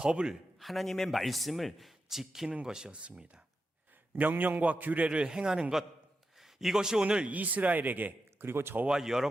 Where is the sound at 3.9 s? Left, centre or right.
Right.